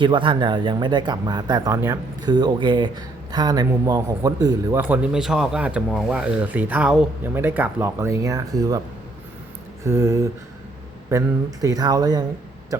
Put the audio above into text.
คิดว่าท่านจะยังไม่ได้กลับมา แต่ตอนนี้คือโอเค ถ้าในมุมมองของคนอื่น หรือว่าคนที่ไม่ชอบก็อาจจะมองว่าเออสีเทายังไม่ได้กลับหรอกอะไรเงี้ยคือแบบ คือ เป็นสีเทาแล้วยังจะ